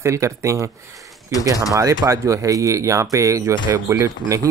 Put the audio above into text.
करते हैं, क्योंकि हमारे पास जो है ये यहाँ पे जो है बुलेट नहीं।